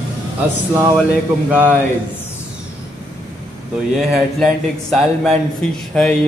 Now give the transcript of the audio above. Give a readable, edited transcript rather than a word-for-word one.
अस्सलाम वालेकुम गाइस। तो ये है Atlantic salmon fish है।